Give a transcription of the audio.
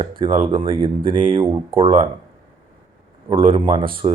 ശക്തി നൽകുന്ന എന്തിനേയും ഉൾക്കൊള്ളാൻ ഉള്ളൊരു മനസ്സ്.